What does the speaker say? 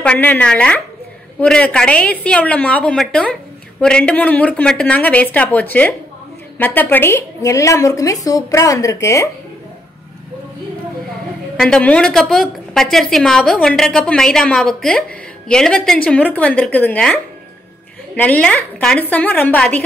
பண்ணனால ஒரு கடைசியாக உள்ள மாவு மட்டும் ஒரு 2-3 முறுக்கு மட்டும்தாங்க வேஸ்ட்டாக போச்சு. மற்றபடி எல்லா முறுக்குமே சூப்பராக வந்திருக்கு. அந்த 3 கப்பு பச்சரிசி மாவு 1.5 கப்பு மைதா மாவுக்கு 75 முறுக்கு வந்திருக்குதுங்க. நல்லா கணிசமும் ரொம்ப அதிக.